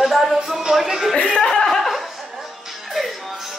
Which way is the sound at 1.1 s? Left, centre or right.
Left.